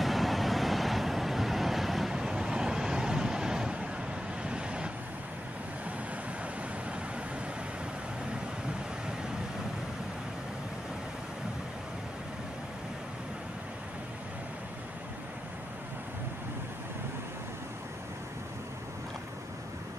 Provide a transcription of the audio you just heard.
(no speech)